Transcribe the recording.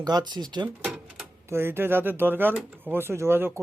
গাছ সিস্টেম। তো এইটা যাদের দরকার অবশ্যই যোগাযোগ।